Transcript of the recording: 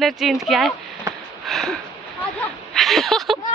Change किया है।